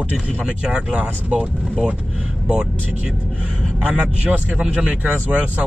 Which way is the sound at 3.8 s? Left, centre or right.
Right.